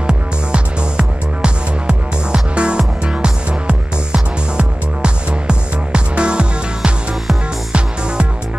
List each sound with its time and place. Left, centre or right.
0.0 s music: centre